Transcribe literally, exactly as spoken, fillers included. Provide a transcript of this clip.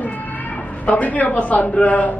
Tapi itu yang pas Sandra.